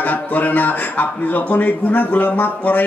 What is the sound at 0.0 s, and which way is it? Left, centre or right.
Speech, left.